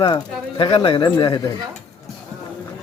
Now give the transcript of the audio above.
না, ঠেকান না কেন, এমনি আহে দেখেন।